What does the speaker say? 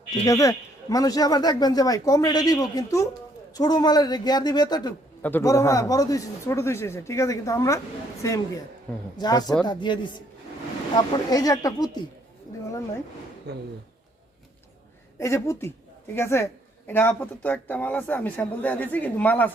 ঠিক আছে? মানুষে আবার দেখবেন যে ভাই কম রেটে দিব, কিন্তু ছোট মালের গিয়ার দিবে এতটুকু, বড় মাল বড় দুই ছোট দুই, ঠিক আছে? কিন্তু আমরা সেম গিয়ার যা আছে তা দিয়ে দিছি। তারপর এই যে একটা পুঁতি বলেন নাই, এই যে পুঁতি, ঠিক আছে? এটা আপাতত একটা মাল আছে, আমি স্যাম্পল দিয়ে দিয়েছি, কিন্তু মাল আছে।